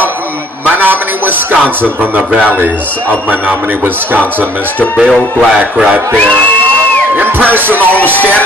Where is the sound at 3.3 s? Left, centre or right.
Right.